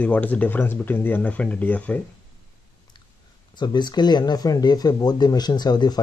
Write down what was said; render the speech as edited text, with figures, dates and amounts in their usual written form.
What is the difference between the NFA and DFA? So basically NFA and DFA, both the machines have the